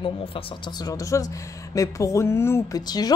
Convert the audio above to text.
Moment faire sortir ce genre de choses. Mais pour nous, petits gens,